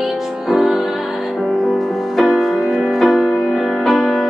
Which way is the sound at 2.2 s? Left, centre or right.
Centre.